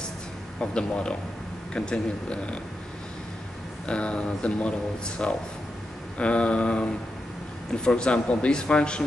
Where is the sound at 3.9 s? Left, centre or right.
Centre.